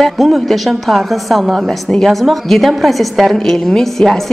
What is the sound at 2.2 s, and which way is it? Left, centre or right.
A woman's voice, centre.